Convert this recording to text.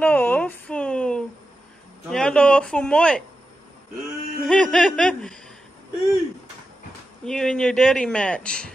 Ofu. Yalo ofu moe. You and your daddy match.